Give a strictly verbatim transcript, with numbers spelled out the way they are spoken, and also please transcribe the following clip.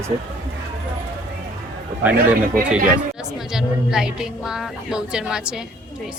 છે. તો ફાઇનલી અમે પહોંચી ગયા. સરસ મજાનું લાઇટિંગમાં બહુચરમાં છે, જોઈ.